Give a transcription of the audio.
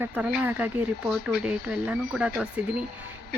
ಇರ್ತಾರಲ್ಲ, ಹಾಗಾಗಿ report, date ಎಲ್ಲನೂ ಕೂಡ ತೋರಿಸಿದ್ದೀನಿ.